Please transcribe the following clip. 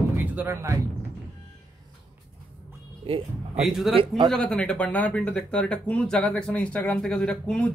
এই জুতাটা নাই, এই জুতাটা কোনো জায়গাতে নাই। এটা বান্ডানা প্রিন্টটা দেখতে পারো, এটা কোনো জায়গাতে দেখছো না, ইনস্টাগ্রাম থেকে এটা কোনো।